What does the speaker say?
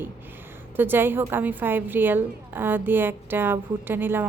তো যাই হোক, আমি 5 রিয়াল দিয়ে একটা ভুট্টা নিলাম।